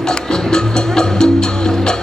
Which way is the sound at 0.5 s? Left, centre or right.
Left.